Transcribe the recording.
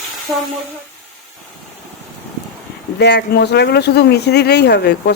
সব মশলা দেখ, মশলাগুলো শুধু মিশিয়ে দিলেই হবে।